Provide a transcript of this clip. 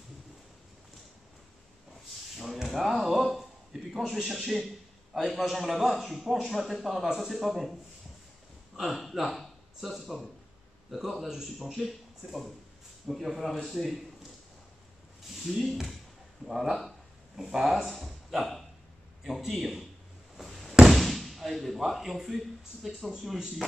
Je reviens là, hop. Et puis quand je vais chercher avec ma jambe là-bas, je penche ma tête par là-bas. Ça, c'est pas bon. Un, là, ça, c'est pas bon. D'accord? Là, je suis penché, c'est pas bon. Donc, il va falloir rester ici. Voilà. On passe là. Et on tire avec les bras et on fait cette extension ici.